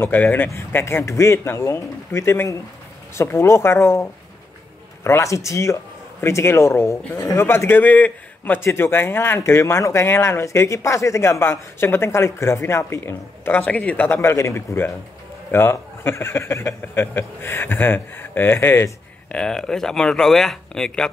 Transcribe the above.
Gawe ngene kekean duit nanggung duwite ming 10 karo 12 siji kok. Kricike loro. Pak digawe masjid yo kangelan, gawe manuk kangelan, wis gawe kipas wis sing gampang. Sing penting kaligrafine apik. Tekan saiki tak tampil kene figura. Ya. Wis. Wis sakmono tok wae. Iki aku.